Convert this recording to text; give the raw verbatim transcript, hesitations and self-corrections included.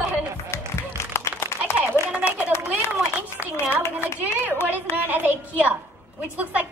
Okay, we're going to make it a little more interesting now. We're going to do what is known as a kia, which looks like